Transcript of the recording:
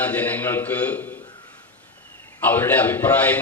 ജനങ്ങൾക്ക് അവരുടെ അഭിപ്രായങ്ങൾ.